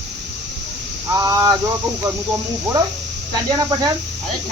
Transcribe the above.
આ જો કહું કર, હું તો આમ ઊભો રહું ચાંદિયાના પઠાણ. અરે.